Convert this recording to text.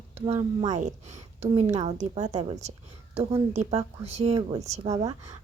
তোমার মায়ের, তুমি নাও। দীপা তাই বলছে। তখন দীপা খুশি হয়ে বলছে, বাবা।